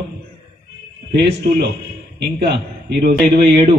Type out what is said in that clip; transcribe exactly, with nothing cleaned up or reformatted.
Phase టూలో ఇంకా ఈరోజు ఇరవై ఏడు.